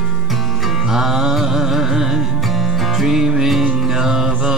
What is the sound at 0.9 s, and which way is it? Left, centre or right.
Music, centre.